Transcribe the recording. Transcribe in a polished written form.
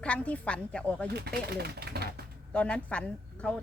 ครั้งที่ฝันจะออกอายุเป๊ะเลย ตอนนั้นฝันเขา